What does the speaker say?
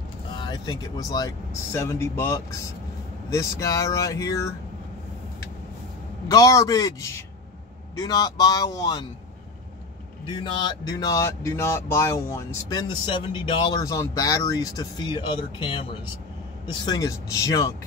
I think it was like 70 bucks. This guy right here, garbage. Do not buy one. Do not, do not, do not buy one. Spend the $70 on batteries to feed other cameras. This thing is junk.